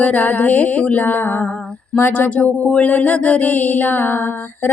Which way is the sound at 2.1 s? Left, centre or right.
Left.